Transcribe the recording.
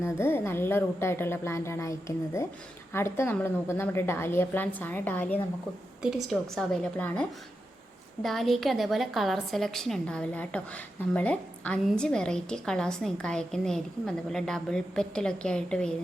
നല്ല റൂട്ടായിട്ടുള്ള പ്ലാന്റാണ് അയക്കുന്നത്. അടുത്ത നമ്മൾ നോക്കുന്നത് നമ്മുടെ ഡാലിയ പ്ലാന്റ്സ് ആണ്. ഡാലിയ നമുക്ക് ഒത്തിരി സ്റ്റോക്സ് അവൈലബിൾ ആണ്. ഡാലിയയ്ക്ക് അതേപോലെ കളർ സെലക്ഷൻ ഉണ്ടാവില്ല കേട്ടോ. നമ്മൾ 5 വെറൈറ്റി കളേഴ്സ് നിങ്ങൾക്ക് അയക്കുന്നതായിരിക്കും. അതുപോലെ ഡബിൾ പെറ്റലൊക്കെ ആയിട്ട് വരുന്ന.